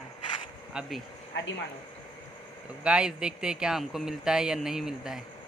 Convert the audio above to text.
अभी। आदि मानव। तो गाइस, देखते हैं क्या हमको मिलता है या नहीं मिलता है।